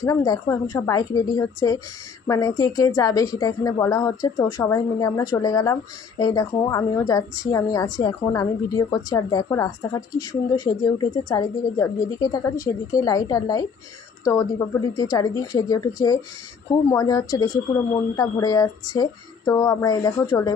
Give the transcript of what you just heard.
দেখো এখন সব বাইক রেডি হচ্ছে, মানে কে কে যাবে সেটা এখানে বলা হচ্ছে। তো সবাই মিলে আমরা চলে গেলাম। এই দেখো আমিও যাচ্ছি, আমি আছি এখন, আমি ভিডিও করছি। আর দেখো রাস্তাঘাট কি সুন্দর সেজে উঠেছে, চারিদিকে যেদিকে তাকাচ্ছি সেদিকে লাইট আর লাইট। তো দীপাবলিতে চারিদিক সেজে উঠেছে, খুব মজা হচ্ছে দেখে, পুরো মনটা ভরে যাচ্ছে। তো আমরা এই দেখো চলে।